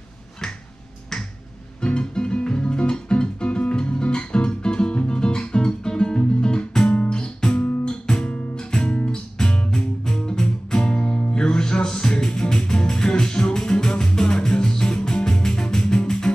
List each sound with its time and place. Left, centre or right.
1.1 s finger snapping: centre
1.8 s music: left